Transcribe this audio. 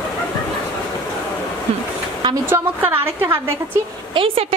আমি চমৎকার আরেকটা হার দেখাচ্ছি। এই সেটটা।